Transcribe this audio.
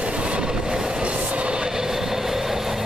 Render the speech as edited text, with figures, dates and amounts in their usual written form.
(no speech)